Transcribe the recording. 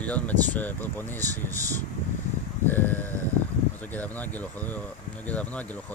Τελειώνουμε τις προπονήσεις με τον Κεραυνό Αγγελοχωρό.